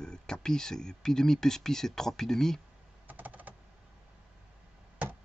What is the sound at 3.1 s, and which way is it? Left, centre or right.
Typing, right.